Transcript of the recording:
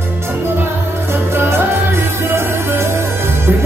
¿Cómo van a traicionarme?